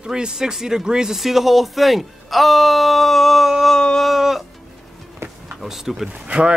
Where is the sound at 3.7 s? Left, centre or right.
Centre.